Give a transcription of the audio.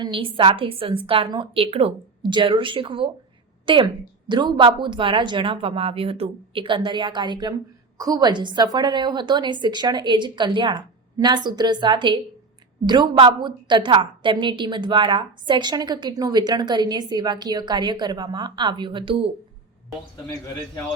ની સાથે સંસ્કારનો એકડો જરૂર શીખવો તેમ ધ્રુવ બાપુ દ્વારા જણાવવામાં આવ્યું હતું. એકંદરે આ કાર્યક્રમ ખૂબ જ સફળ રહ્યો હતો અને શિક્ષણ એ જ કલ્યાણના સૂત્ર સાથે ધ્રુવ બાપુ તથા તેમની ટીમ દ્વારા શૈક્ષણિક કીટનું વિતરણ કરીને સેવાકીય કાર્ય કરવામાં આવ્યું હતું. તમે ઘરેથી આવો.